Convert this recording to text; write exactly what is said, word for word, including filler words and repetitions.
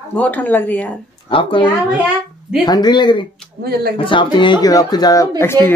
बहुत ठंड लग रही है यार। आपको ठंड नहीं लग रही? मुझे लग रही। अच्छा, आप तो यहीं के हो, आपको ज्यादा एक्सपीरियंस।